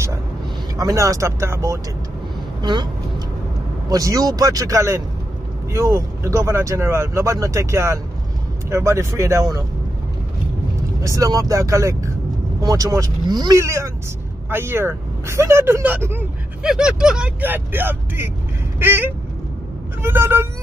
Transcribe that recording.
I mean, I stop talking about it. But you, Patrick Allen, you, the Governor General, nobody no take you on. Everybody afraid of you. You sit down up there collect how much millions a year. We not do nothing. We not do a goddamn thing. Eh? We not do.